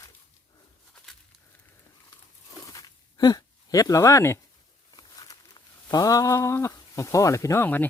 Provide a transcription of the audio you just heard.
เฮ็ดแล้วว่านี่ พอ มาพ่อเลยพี่น้องมานี่